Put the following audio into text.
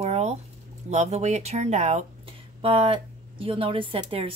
Love the way it turned out, but you'll notice that there's